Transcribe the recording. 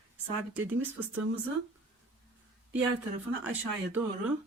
Sabitlediğimiz fıstığımızın diğer tarafını aşağıya doğru.